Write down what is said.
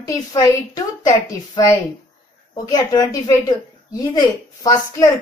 25 to 35. Okay, 25 to இது ஃபர்ஸ்ட்ல.